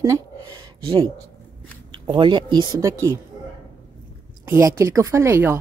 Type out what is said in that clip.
Né? Gente, olha isso daqui. E é aquilo que eu falei, ó.